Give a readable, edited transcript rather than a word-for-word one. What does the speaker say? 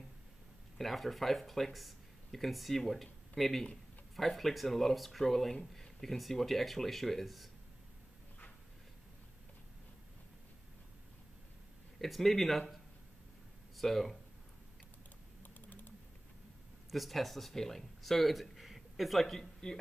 And after 5 clicks, you can see what, maybe 5 clicks and a lot of scrolling, you can see what the actual issue is. It's maybe not, so this test is failing. So it's like you